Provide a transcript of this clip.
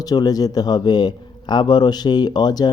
চলে যেতে হবে আবারও সেই অজানা।